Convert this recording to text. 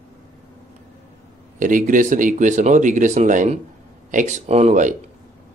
Regression equation or regression line x on y.